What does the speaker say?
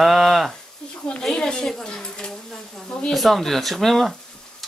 Ha. İki konuda iyileşir. Nasıl diyorsun? Çıkmıyor mu?